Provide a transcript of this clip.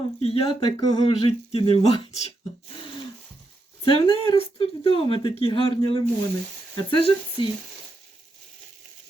Я такого в житті не бачила. Це в неї ростуть вдома такі гарні лимони. А це живці.